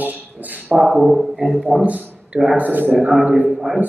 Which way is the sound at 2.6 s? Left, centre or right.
Right.